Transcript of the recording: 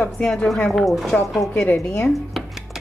सब्जियां जो हैं वो चॉप होके रेडी हैं।